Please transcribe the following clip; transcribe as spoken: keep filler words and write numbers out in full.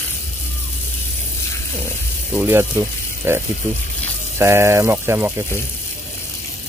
Tuh lihat bro, kayak gitu. Semok-semok ya bro.